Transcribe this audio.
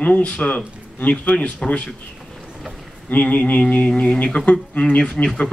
Вернулся, никто не спросит, ни в какой.